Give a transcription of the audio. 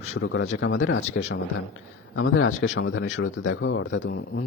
শুরু করা যাক আমাদের আজকের সমাধান। আমাদের আজকের সমাধানের শুরুতে দেখো, অর্থাৎ।